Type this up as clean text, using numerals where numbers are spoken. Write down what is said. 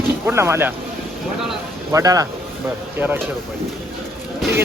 कुठला माल्या? वडाळा. बरं, 1300 रुपये.